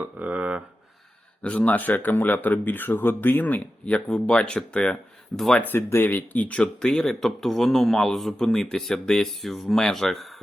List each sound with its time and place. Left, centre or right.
0.2 s a sound: right
1.4 s speech: left
2.0 s speech: left
3.4 s speech: left
4.1 s speech: left
5.6 s speech: left
6.3 s speech: left
6.7 s speech: centre
9.2 s speech: centre